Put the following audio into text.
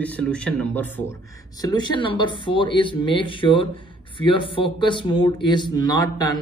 Solution number 4. Solution number 4 is make sure your focus mode is not turned.